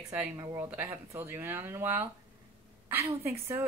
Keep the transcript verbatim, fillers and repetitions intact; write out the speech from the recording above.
Exciting in my world that I haven't filled you in on in a while? I don't think so.